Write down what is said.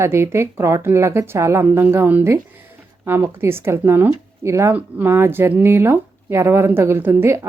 అదైతే క్రాటన్ లాగా చాలా అందంగా ఉంది. ఆ మొక్క తీసుకెళ్తున్నాను. ఇలా మా జర్నీలో ఎర్రవరం తగులుతుంది.